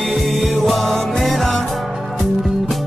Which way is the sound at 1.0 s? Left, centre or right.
Centre.